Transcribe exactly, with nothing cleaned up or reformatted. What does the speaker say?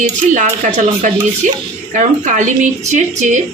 দিয়েছি, লাল কাঁচা লঙ্কা দিয়েছি, কারণ কালি মির্চের যে।